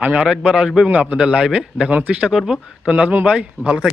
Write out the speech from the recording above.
আমি আরও একবার আসবো এবং আপনাদের লাইভে দেখানোর চেষ্টা করব। তো নাজমুল ভাই, ভালো থাকবেন।